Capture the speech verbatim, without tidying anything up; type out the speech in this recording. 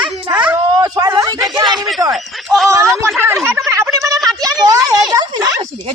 অ, ছোৱালীজনী কেতিয়া আনিবি তই? অ, কথাটো সেইটো মানে আপুনি মানে মাতি আনিলে। তই এইডাল পিন্ধি গৈছিলি।